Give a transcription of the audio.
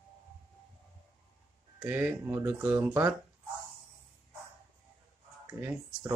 Oke, mode keempat. Oke,